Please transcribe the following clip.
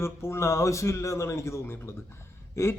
ലിവർപൂളിന് ആവശ്യമില്ല എന്നാണ് എനിക്ക് തോന്നിയിട്ടുള്ളത്.